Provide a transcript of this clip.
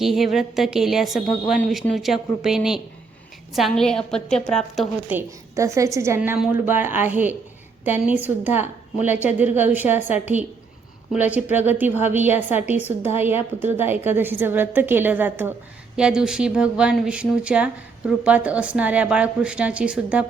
की हे व्रत केल्यास भगवान विष्णूच्या कृपेने चांगले अपत्य प्राप्त होते. तसेच ज्यांना मूलबाळ आहे त्यांनीसुद्धा मुलाच्या दीर्घायुष्यासाठी, मुलाची प्रगती व्हावी यासाठी सुद्धा या पुत्रदा एकादशीचं व्रत केलं जातं. या दिवशी भगवान विष्णूच्या रूपात असणाऱ्या बाळकृष्णाची सुद्धा.